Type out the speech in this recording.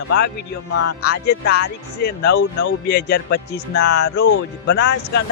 નવા વિડીયોમાં. આજે તારીખ છે 9/9/2025 ના રોજ બનાસકાંઠા.